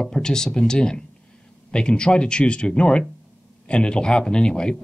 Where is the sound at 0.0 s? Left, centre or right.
Centre.